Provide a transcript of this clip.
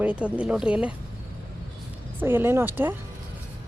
ಬೆಳೀತದೆ. ಇಲ್ಲಿ ನೋಡ್ರಿ ಎಲೆ. ಸೊ ಎಲೆನೂ ಅಷ್ಟೇ.